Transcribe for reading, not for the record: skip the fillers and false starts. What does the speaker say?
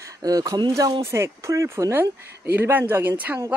검정색 풀분은 일반적인 창과